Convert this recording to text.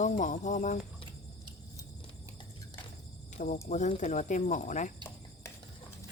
งหมอพ่อมั่ง ก็บอกว่าถึงกันว่าเต็มหมอนะ